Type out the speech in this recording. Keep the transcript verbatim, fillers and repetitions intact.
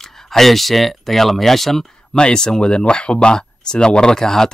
Ha yeeshee dagaalamayaashan ma aysan wadan wax xub ah sida wararka haatan.